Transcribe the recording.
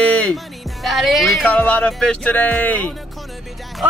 Got it. We caught a lot of fish today.